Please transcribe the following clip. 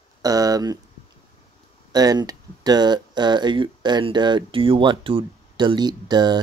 Do you want to delete the